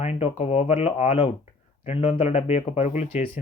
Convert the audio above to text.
1 ఓవర్లలో ఆలౌట్ 271 పరుగులు చేసింది.